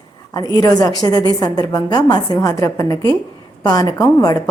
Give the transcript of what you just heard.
ఈరోజు అక్షయ తదియ సందర్భంగా మా సింహాద్రప్పన్నకి పానకం, వడపప్పు.